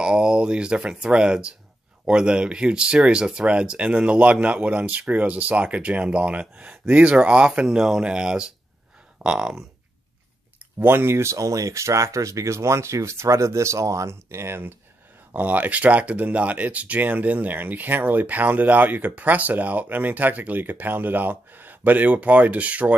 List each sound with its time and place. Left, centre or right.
0.0 s speech: centre
10.8 s speech: right
15.3 s speech: right